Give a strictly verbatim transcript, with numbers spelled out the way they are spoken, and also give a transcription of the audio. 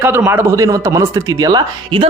ಬೇಕಾದ್ರೂ ಮಾಡಬಹುದು ಎನ್ನುವಂಥ ಮನಸ್ಥಿತಿ ಇದೆಯಲ್ಲ, ಇದನ್ನು.